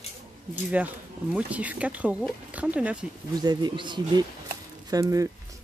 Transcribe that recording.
Divers motifs, 4,39 €. Vous avez aussi les fameux.